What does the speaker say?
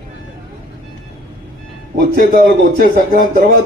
వచ్చే సంక్రాంతి తర్వాత.